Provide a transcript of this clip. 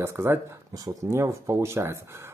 Сказать, потому что вот не получается.